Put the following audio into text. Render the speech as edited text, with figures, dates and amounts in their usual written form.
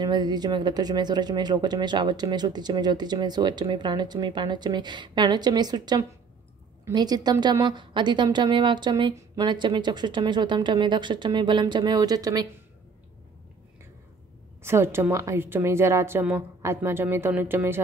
मे दितिच मे क्रतुच मे सुरच मे श्लोकच मे श्रावच्च मे श्रुतिच मे ज्योतिच मे सुवच्च मे प्राणच्च मे पाणच्च मे व्यानच्च मे सुच्च मे चित्तं च म अदितं च मे वाक्च मे मनश्च मे चक्षुश्च मे श्रोतं च मे दक्षश्च मे बलं च मे ओजश्च मे सच्च म आयुश्च मे जराच म आत्मा च मे तनुच्च मे.